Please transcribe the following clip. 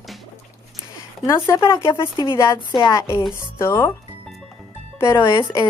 No sé para qué festividad sea esto, pero es